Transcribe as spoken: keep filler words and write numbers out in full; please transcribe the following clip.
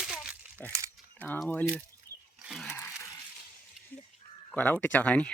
ആ പോലെ കൊല പൊട്ടിച്ചാ സാനി.